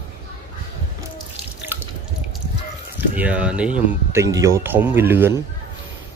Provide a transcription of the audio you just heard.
នេះខ្ញុំទិញទុយោធំវាលឿន។